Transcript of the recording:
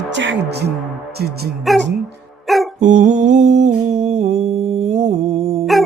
Jin, jin, jin. Ooh.